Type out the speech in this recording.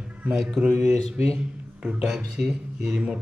Micro USB to type C ये remote.